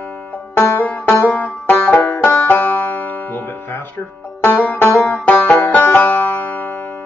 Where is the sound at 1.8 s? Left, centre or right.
Left.